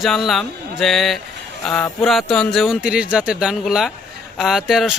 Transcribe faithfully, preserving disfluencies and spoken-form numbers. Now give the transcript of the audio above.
জানলাম যে আহ, পুরাতন যে উনত্রিশ জাতের ধানগুলা তেরোশো।